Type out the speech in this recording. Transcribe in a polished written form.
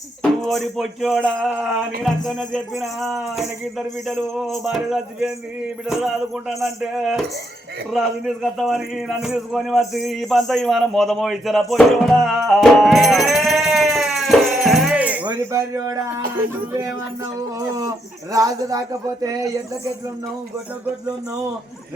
ఓరి పొచ్చోడా, నేను అక్కనే చెప్పిన ఆయనకి ఇద్దరు బిడ్డలు, భార్య చచ్చిపోయింది, బిడ్డలు ఆదుకుంటానంటే రాజు తీసుకొస్తామని నన్ను తీసుకొని వచ్చి ఈ పంత ఈ వారం మోతమో ఇచ్చారా పొచ్చోడా. ఓరి బర్రోడా, నువ్వేమన్నావు? రాజు రాకపోతే ఎడ్ల గెడ్లున్నావు, గొడ్ల గొడ్లున్నావు.